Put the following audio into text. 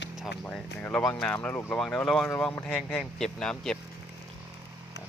ทำไว้นะครับระวังน้ำนะลูกระวังนะระวังระวังมันแทงแทงเจ็บน้ำเจ็บ